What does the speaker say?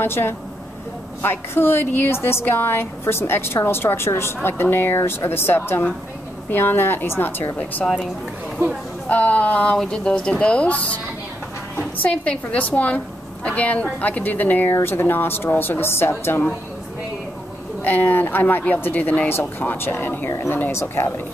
Concha. I could use this guy for some external structures like the nares or the septum. Beyond that, he's not terribly exciting. We did those, did those. Same thing for this one. Again, I could do the nares or the nostrils or the septum. And I might be able to do the nasal concha in here in the nasal cavity.